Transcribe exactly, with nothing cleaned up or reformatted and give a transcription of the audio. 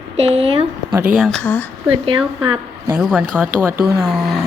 แล้ว หมดหรือยังคะ หมดแล้วครับ ไหนครูขวัญขอตรวจดูหน่อย